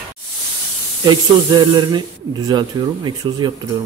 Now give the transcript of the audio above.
Egzoz değerlerini düzeltiyorum. Egzozu yaptırıyorum.